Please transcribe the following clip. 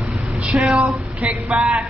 Chill, kick back.